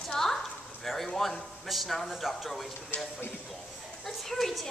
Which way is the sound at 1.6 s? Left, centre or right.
Centre.